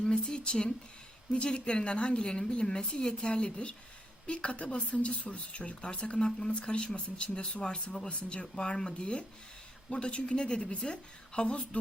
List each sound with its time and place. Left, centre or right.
0.0 s speech: left